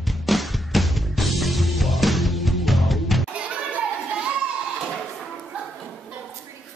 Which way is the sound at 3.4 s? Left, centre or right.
Centre.